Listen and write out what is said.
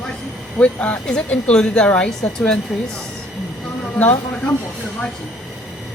With, is it included the rice, the two entries? No? For example, the rice.